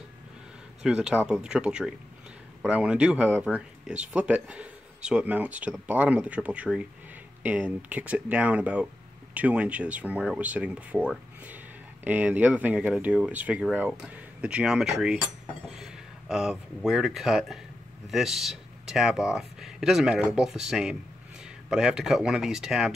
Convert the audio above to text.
through the top of the Triple Tree. What I want to do, however, is flip it so it mounts to the bottom of the Triple Tree and kicks it down about 2 inches from where it was sitting before. And the other thing I got to do is figure out the geometry of where to cut this tab off. It doesn't matter, they're both the same, but I have to cut one of these tabs.